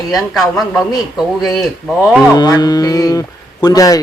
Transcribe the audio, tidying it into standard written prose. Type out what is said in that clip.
เหรียญเก่ามันบ่มีตัวเลขบ่ วันที่ คุณยาย